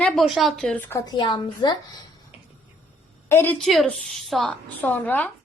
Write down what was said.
Boşaltıyoruz katı yağımızı. Eritiyoruz sonra.